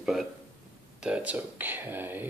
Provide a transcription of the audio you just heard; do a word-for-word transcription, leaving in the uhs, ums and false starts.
But that's okay.